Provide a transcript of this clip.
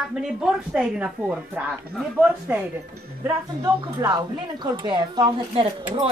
Meneer Borgstede naar voren vragen. Meneer Borgstede draagt een donkerblauw linnen colbert van het merk Roy.